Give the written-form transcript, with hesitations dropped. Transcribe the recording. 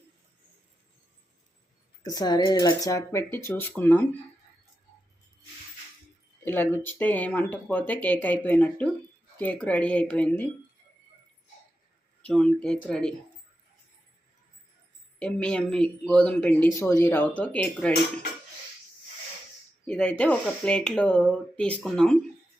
ఒకసారి ఇలా చాకు పెట్టి చూసుకుందాం. ఇలా గుచ్చితే ఏమంటకపోతే కేక్ అయిపోయినట్టు. కేక్ రెడీ అయిపోయింది. చూడండి, కేక్ రెడీ. ఎమ్మి ఎమ్మి గోధుమ పిండి సోజీ రవ్వతో కేక్ రెడీ. ఇదైతే ఒక ప్లేట్లో తీసుకుందాం.